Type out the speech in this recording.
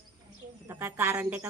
आता काय कारंडे का.